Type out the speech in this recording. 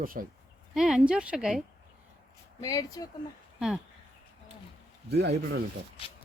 വർഷമായി. 5 വർഷമൊക്കെ. മേടിച്ചു വെക്കുന്ന. ആ. ഇത് ഹൈബ്രിഡ് അല്ല കേട്ടോ.